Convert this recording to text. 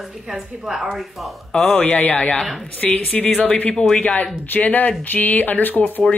Because people I already follow. Oh, yeah. See these lovely people? We got Jenna G underscore 40.